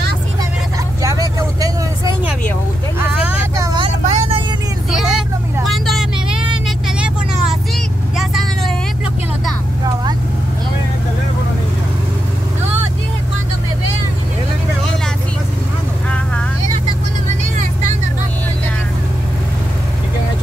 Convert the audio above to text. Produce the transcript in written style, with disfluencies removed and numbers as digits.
Ah, sí, también estamos. Ya ve que usted no enseña, viejo. Usted no enseña. Cabal, vayan ahí en el ejemplo, mira. Cuando me vean en el teléfono así, ya saben los ejemplos que los da. Cabal. No vean el teléfono, niña. No, dije cuando me vean en el teléfono. Él es peor porque es sin mano. Ajá. Él hasta cuando maneja estándar va con el teléfono. ¿Y qué han hecho?